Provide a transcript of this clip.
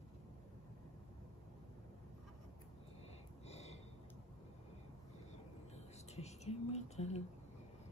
Just taking my time.